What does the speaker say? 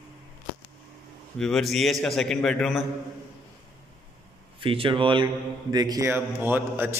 Viewers, ये इसका second bedroom है। फीचर वॉल देखिए आप, बहुत अच्छी।